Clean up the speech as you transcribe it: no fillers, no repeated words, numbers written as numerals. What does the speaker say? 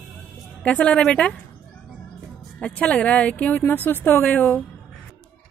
कैसा लग रहा है बेटा? अच्छा लग रहा है। क्यों इतना सुस्त हो गए हो?